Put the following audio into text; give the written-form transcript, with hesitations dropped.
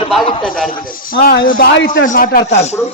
బాగా ఇస్తాడు ఆడబిడ్డలు. బాగా ఇచ్చినట్టు మాట్లాడతారు.